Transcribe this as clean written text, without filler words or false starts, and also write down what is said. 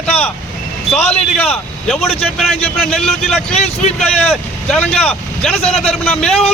Solid గా ఎవడు చెప్పినా అని చెప్పినా నెల్లూరు జిల్లా క్లీన్ స్వీప్ అయ్యే జనంగా జనసేన తరపున మేము.